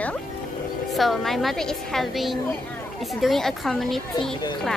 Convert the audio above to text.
So my mother is doing a community class.